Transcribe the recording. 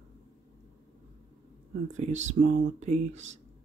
And for your smaller piece.